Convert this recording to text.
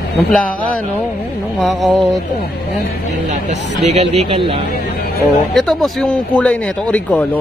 Ng plaka, no? Ayan, no, mga ka-auto. Ayan. Yan lang. Tapos decal-decal lang. Oh, ito boss, yung kulay nito, orig color.